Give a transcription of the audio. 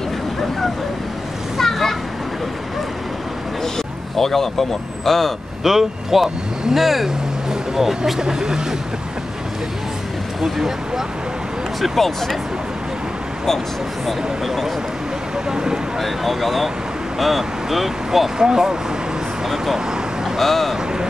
En regardant, pas moi. 1, 2, 3. Nœud. C'est bon. Trop dur. C'est pense. Pense. Pense. Allez, en regardant. 1, 2, 3. Pense. En même temps. 1.